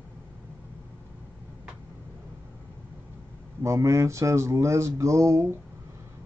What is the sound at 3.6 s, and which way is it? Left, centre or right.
Speech, right.